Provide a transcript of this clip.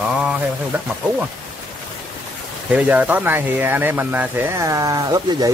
Đó, thấy đất mập ú à. Thì bây giờ tối nay thì anh em mình sẽ ướp với vị.